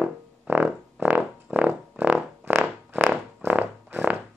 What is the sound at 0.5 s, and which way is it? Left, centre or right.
Music, right.